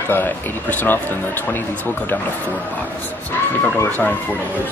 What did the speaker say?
The 80% off, then the 20, these will go down to $4. So $25 sign, $4.